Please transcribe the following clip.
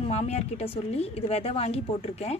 மாமியார் கிட்ட சொல்லி இது விதை வாங்கி போட்டிருக்கேன்.